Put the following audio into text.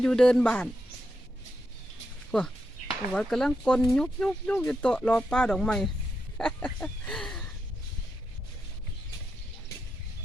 อยู่เดินบ้าน พวกประวัติกำลังกลยุกยุกยุกอยู่โต๊ะรอป้าดอกไม้